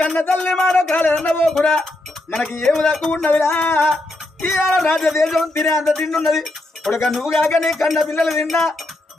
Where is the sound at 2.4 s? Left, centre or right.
Centre.